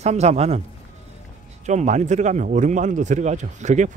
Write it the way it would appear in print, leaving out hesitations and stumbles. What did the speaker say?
3, 4만원, 좀 많이 들어가면 5, 6만원도 들어가죠. 그게.